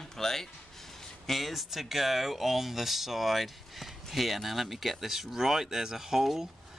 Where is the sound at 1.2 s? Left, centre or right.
Centre.